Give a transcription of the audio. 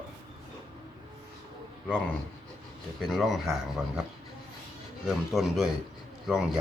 ร่อง จะเป็นร่องห่างก่อนครับ เริ่มต้นด้วยร่องใหญ่